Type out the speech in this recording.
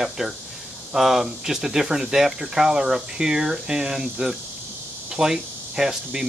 Just a different adapter collar up here, and the plate has to be